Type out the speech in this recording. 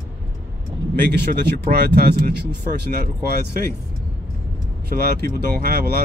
Making sure that you're prioritizing the truth first, and that requires faith, which a lot of people don't have. A lot